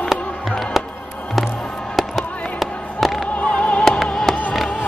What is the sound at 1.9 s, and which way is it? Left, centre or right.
Fireworks, centre.